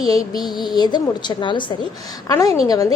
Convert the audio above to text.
BE எது முடிச்சிருந்தாலும் சரி, ஆனால் நீங்கள் வந்து